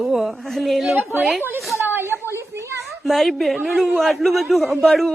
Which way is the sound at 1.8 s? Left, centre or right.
Right.